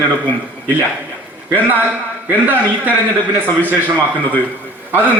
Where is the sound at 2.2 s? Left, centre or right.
Right.